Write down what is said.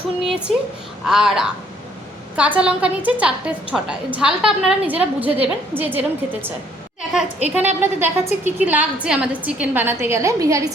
নিয়েছি আর কাঁচা লঙ্কা নিয়েছি 4টে 6টা। ঝালটা আপনারা নিজেরা বুঝে দেবেন যে যেরকম খেতে চায়। এখানে আপনাদের দেখাচ্ছি কী কী লাগছে আমাদের চিকেন বানাতে গেলে। বিহারি।